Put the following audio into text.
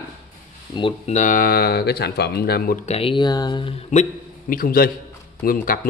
Một cái sản phẩm là một cái mic không dây, nguyên một cặp.